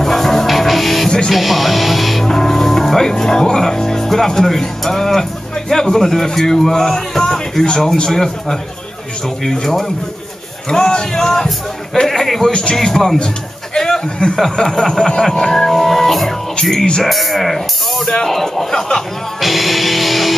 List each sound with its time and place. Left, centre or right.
0.0 s music: centre
1.0 s music: left
1.3 s music: centre
2.2 s music: centre
4.4 s a man's voice: centre
10.7 s a man's voice: left; by 18.0 s centre
18.0 s a man's voice: centre
19.4 s speech: centre